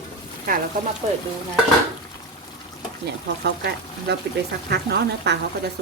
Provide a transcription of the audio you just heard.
ค่ะแล้วก็มาเปิดดูนะ เนี่ยพอเขาก็เราปิดไปสักพักเนาะเนื้อปลาเขาก็จะสุก